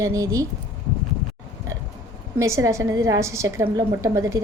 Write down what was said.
అనేది రాశి చక్రంలో మొట్టమొదటి.